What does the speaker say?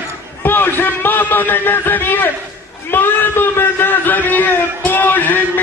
Боже, мама мене заб'є! Мама мене заб'є! Боже мій!